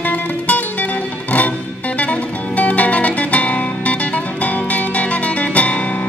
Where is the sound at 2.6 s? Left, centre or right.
Left.